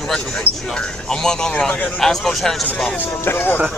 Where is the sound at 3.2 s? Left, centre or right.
Left.